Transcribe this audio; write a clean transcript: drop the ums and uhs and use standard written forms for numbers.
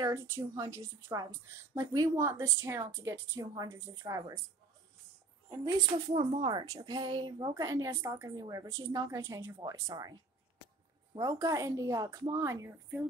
Her to 200 subscribers. Like, we want this channel to get to 200 subscribers. At least before March, okay? Roca India's not gonna be weird, but she's not gonna change her voice, sorry. Roca India, come on, you're feeling.